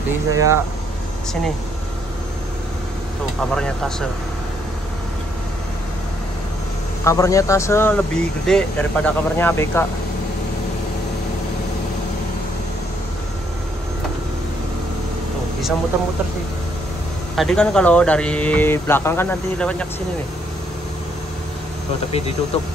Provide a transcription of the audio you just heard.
Jadi saya sini. Tuh kamarnya Tase. Kamarnya Tase lebih gede daripada kamarnya ABK. Tuh bisa muter-muter sih. Tadi kan kalau dari belakang kan nanti lewatnya ke sini nih. Tuh, tapi ditutup.